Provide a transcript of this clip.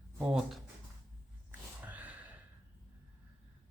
От.